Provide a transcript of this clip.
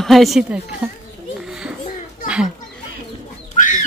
Ai si ta ka.